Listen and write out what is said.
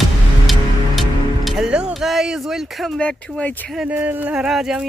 Hello guys, welcome back to my channel. আর আজ আমি